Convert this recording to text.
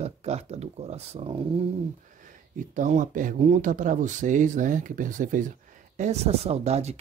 Carta do coração. Então, a pergunta para vocês, né, que você fez, essa saudade.